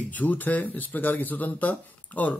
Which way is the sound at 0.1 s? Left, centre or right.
Left.